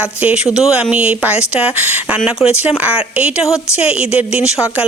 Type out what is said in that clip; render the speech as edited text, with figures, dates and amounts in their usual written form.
রাত্রে শুধু আমি এই পায়েসটা রান্না করেছিলাম। আর এইটা হচ্ছে ঈদের দিন সকাল।